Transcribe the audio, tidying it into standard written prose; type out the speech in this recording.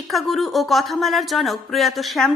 শিক্ষাগুরু ও কথামালার জনক প্রয়াত শ্যাম।